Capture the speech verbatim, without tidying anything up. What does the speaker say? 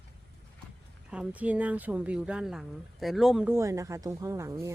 ทำที่นั่งชมวิวด้านหลัง แต่ร่มด้วยนะคะ ตรงข้างหลังเนี่ย